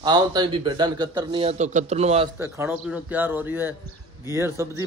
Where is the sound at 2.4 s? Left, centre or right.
Centre.